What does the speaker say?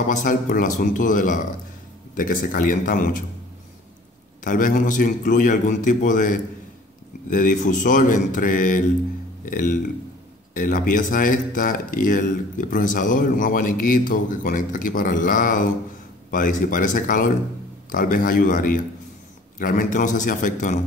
Pasar por el asunto de que se calienta mucho. Tal vez uno se incluye algún tipo de difusor entre la pieza esta y el procesador, un abaniquito que conecta aquí para el lado, para disipar ese calor, tal vez ayudaría. Realmente no sé si afecta o no.